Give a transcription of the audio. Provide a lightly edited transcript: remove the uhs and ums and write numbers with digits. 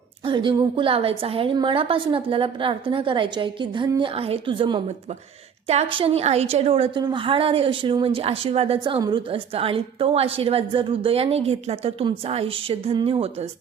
हळदी कुंकू लावायचं आहे आणि मनापासून आपल्याला प्रार्थना करायची आहे की धन्य आहे तुझं ममत्व. त्या क्षणी आईच्या डोळ्यातून वाहणारे अश्रू म्हणजे आशीर्वादाचं अमृत असतं आणि तो आशीर्वाद जर हृदयाने घेतला तर तुमचं आयुष्य धन्य होत असतं.